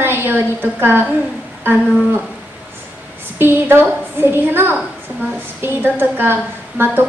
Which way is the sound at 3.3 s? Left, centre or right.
Right.